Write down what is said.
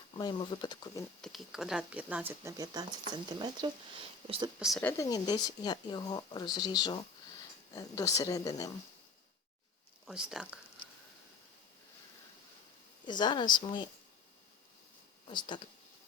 В моєму випадку він такий квадрат 15 на 15 см. І ось тут посередині десь я його розріжу до середини. Ось так. І зараз ми ось так.